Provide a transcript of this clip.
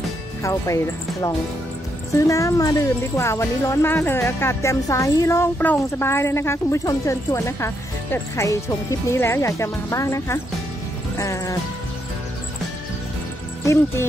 เข้าไปลอง ซื้อน้ำมาดื่มดีกว่าวันนี้ร้อนมากเลย อากาศแจ่มใสโล่งโปร่งสบายเลยนะคะ คุณผู้ชมเชิญชวนนะคะเกิดใครชมคลิปนี้แล้วอยากจะมาบ้างนะคะ จิ้มจี